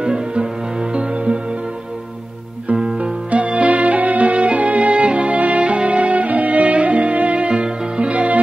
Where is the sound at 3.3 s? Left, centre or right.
Right.